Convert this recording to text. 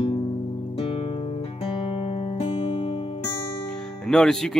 And notice you can